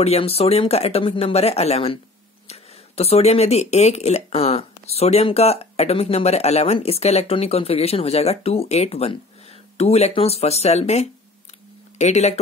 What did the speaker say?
Sodium का atomic number है 11। तो सोडियम यदि सोडियम का एटॉमिक नंबर है 11, इसका इलेक्ट्रॉनिक कॉन्फ़िगरेशन हो जाएगा 2 8 1, 2 electrons first shell में, 8 इलेक्ट्रॉन।